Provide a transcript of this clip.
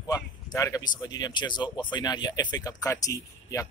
Tayari kabisa kwa ajili ya mchezo wa fainali ya FA Cup kati ya